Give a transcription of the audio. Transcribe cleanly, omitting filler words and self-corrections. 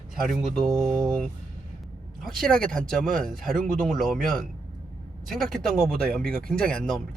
사륜구동 확실하게 단점은 사륜구동을 넣으면 생각했던 것보다 연비가 굉장히 안 나옵니다.